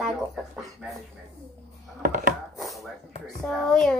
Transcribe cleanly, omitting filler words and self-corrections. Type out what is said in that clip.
Tago ko pa. So, yun.